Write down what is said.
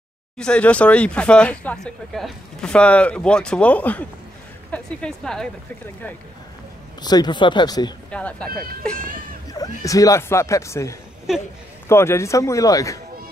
You say, Joe, sorry, you prefer? Pepsi goes flatter quicker. You prefer what to what? Pepsi goes flatter quicker than Coke. So you prefer Pepsi? Yeah, I like flat Coke. So you like flat Pepsi? Go on, JJ, tell me what you like.